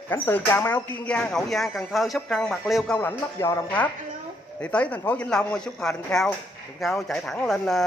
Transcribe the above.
Cảnh từ Cà Mau, Kiên Giang, Hậu Giang, Cần Thơ, Sóc Trăng, Bạc Liêu, Cao Lãnh, Lấp Vò, Đồng Tháp. Thì tới thành phố Vĩnh Long, xuống phà Định Khao, Định Khao chạy thẳng lên.